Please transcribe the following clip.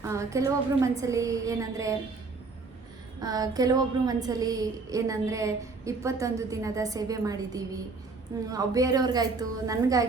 ಕೆಲವೊಬ್ಬರು ಮನಸ್ಸಲ್ಲಿ ಏನಂದರೆ 21 ದಿನದ ಸೇವೆ ಮಾಡಿದ್ದೀವಿ, ಬೇರೆಯವ್ರಿಗಾಯ್ತು, ನನಗಾಗಿಲ್ಲ.